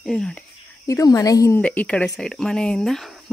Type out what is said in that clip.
ಇದು ನೋಡಿ, ಇದು ಮನೆ ಹಿಂದೆ ಈ ಕಡೆ ಸೈಡ್ ಮನೆಯಿಂದ.